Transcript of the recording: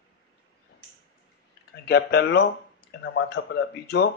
કારણ કે આ પહેલો, એના માથા પર આ બીજો.